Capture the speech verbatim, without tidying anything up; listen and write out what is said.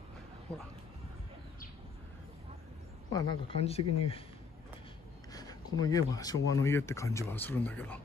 ほら。まあなんか感じ的に、この家は昭和の家って感じはするんだけど。